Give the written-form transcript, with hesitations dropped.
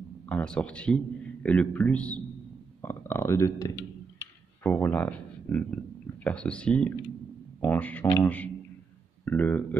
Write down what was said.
À la sortie et le plus à E de T. Pour faire ceci, on change le